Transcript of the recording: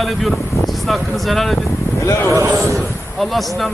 Ediyorum. Siz de hakkınızı helal edin. Helal olsun. Allah sizden